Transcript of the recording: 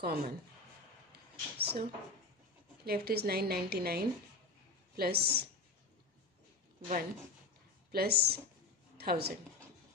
Common. So left is 999 plus 1 plus 1000.